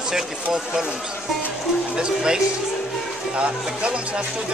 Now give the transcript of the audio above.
34 columns in this place. The columns have two.